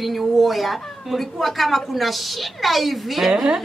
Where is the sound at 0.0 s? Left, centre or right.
Centre.